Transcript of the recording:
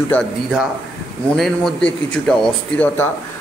কিছুটা দ্বিধা, মনের মধ্যে কিছুটা অস্থিরতা।